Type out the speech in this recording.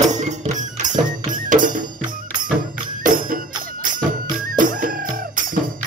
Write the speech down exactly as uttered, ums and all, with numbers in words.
(no speech)